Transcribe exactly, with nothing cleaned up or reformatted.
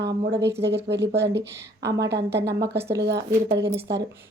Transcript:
మూడో వ్యక్తి దగ్గరికి వెళ్ళిపోదండి. ఆ మాట అంత నమ్మకస్తులుగా వీరు పరిగణిస్తారు.